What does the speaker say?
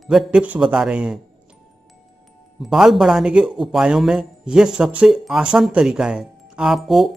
व टिप्स बता रहे हैं। बाल बढ़ाने के उपायों में यह सबसे आसान तरीका है। आपको